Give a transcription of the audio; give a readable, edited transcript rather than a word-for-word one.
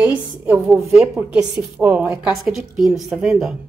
Eu vou ver porque se, ó, é casca de pinus, tá vendo, ó?